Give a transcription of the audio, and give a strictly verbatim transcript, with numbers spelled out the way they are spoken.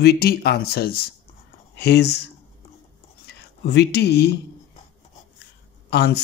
Witty answers, his witty answers.